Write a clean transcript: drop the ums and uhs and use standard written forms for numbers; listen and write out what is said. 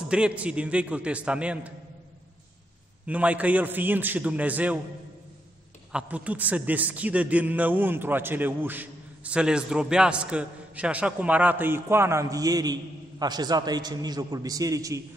Drepții din Vechiul Testament, numai că El fiind și Dumnezeu, a putut să deschidă dinăuntru acele uși, să le zdrobească și așa cum arată icoana învierii așezată aici în mijlocul bisericii.